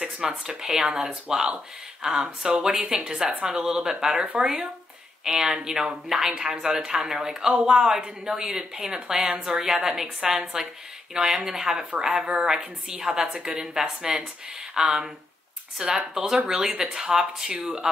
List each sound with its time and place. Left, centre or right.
0.2 s a woman's voice: centre
9.9 s a woman's voice: centre
16.4 s speech: centre